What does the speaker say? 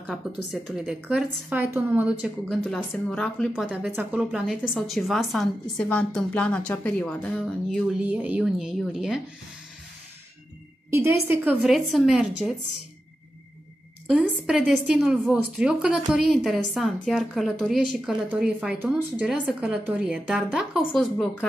Capătul setului de cărți, Faetonul mă duce cu gândul la semnul racului, poate aveți acolo planete sau ceva se va întâmpla în acea perioadă, în iulie, iunie, iulie. Ideea este că vreți să mergeți înspre destinul vostru. E o călătorie interesant, iar călătorie și călătorie. Faetonul sugerează călătorie, dar dacă au fost blocați